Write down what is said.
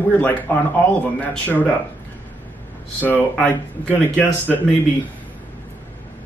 Weird, like on all of them that showed up. So I'm gonna guess that maybe.